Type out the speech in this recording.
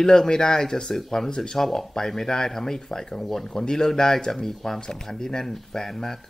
เลิกไม่ได้จะสื่อความรู้สึกชอบออกไปไม่ได้ทำให้อีกฝ่ายกังวล คนที่เลิกได้จะมีความสัมพันธ์ที่แน่นแฟ้นมาก